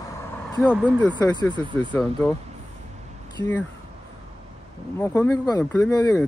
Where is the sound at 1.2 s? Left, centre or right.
Centre.